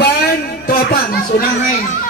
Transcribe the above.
Tuapan, sunahay.